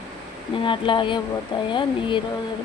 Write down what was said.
నేను అట్లాగే పోతాయా. ఈరోజు.